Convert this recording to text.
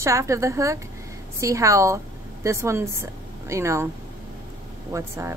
Shaft of the hook. See how this one's, you know, what's that?